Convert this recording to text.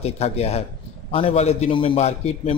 देखा गया है। आने वाले दिनों में मार्केट में।